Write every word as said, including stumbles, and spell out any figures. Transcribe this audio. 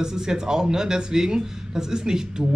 Das ist jetzt auch, ne, deswegen, das ist nicht doof.